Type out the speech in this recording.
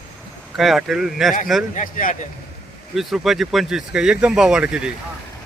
काय hotel national? National hotel. 20 रुपयाची 25 काय एकदम भाववाढ केली.